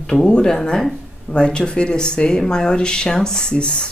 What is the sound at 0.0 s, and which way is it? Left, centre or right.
Speech, centre.